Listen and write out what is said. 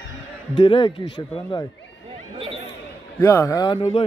Direkt ishte, prandaj. Ja, e anullojnë.